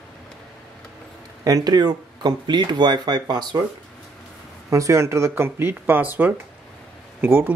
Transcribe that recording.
Enter your complete Wi-Fi password. Once you enter the complete password, go to